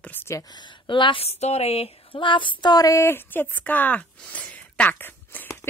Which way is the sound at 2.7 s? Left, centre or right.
Left.